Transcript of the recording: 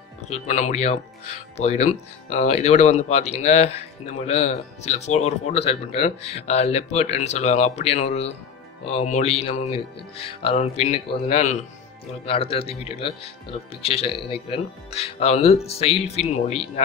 Shoot பண்ண முடியாமல் போயிடும். இதை விட வந்து பார்த்தீங்கன்னா இந்த மொழியில் சில ஒரு ஃபோட்டோ செலக்ட் பண்ணுறேன். லெப்பர்ட்னு சொல்லுவாங்க, அப்படியான ஒரு மொழி இனமும் இருக்குது. அதனால் பின்னுக்கு வந்து நான் உங்களுக்கு அடுத்தடுத்த வீடியோவில் ஒரு பிக்சர்ஸ் இணைக்கிறேன். அது வந்து செயில்ஃபின் மொழி. நான்.